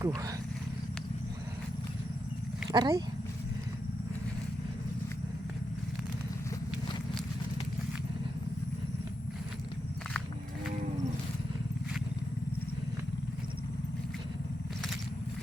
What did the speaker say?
Go. Aray.